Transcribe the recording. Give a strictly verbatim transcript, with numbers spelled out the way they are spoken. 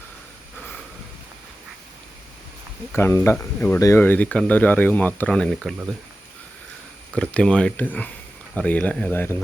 കണ്ട എവിടെയോ എഴുതി കണ്ട ഒരു അറിവ് മാത്രമാണ് എനിക്കുള്ളത്. കൃത്യമായിട്ട് അറിയില്ല. ഏതായിരുന്നാലും.